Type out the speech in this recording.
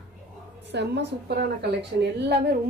செம்ம சூப்பரான கலெக்ஷன் எல்லாமே ரொம்ப.